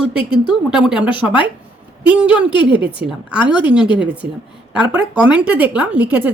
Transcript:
বলতে কিন্তু মোটামুটি আমরা সবাই তিনজনকেই ভেবেছিলাম, আমিও তিনজনকে ভেবেছিলাম। তারপরে কমেন্টে দেখলাম লিখেছে।